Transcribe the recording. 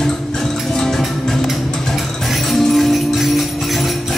(no speech)